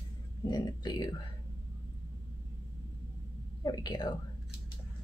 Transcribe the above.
And then the blue. There we go.